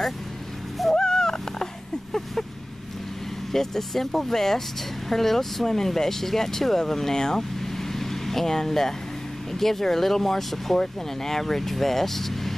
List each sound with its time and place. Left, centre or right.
0.9 s owl: left
3.5 s speech: centre